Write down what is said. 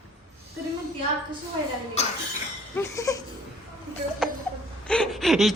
तरी म्हणते आग कशी व्हायला लागली. ही.